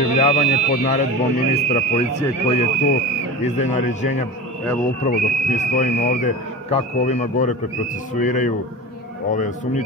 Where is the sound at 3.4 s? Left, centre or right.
Centre.